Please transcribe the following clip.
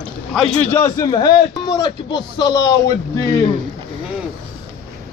حجي جاسم هيك عمرك بالصلاة والدين.